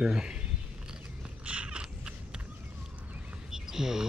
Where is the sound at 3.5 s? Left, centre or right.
Centre.